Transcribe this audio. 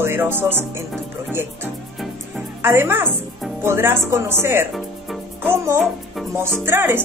Poderosos en tu proyecto. Además, podrás conocer cómo mostrar.